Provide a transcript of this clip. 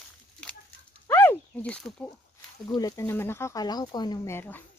Ay! Ay, Diyos ko po. Nagulat na naman ako. Akala ko kung anong meron.